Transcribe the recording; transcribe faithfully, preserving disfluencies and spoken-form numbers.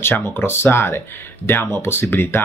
Facciamo crossare, diamo possibilità.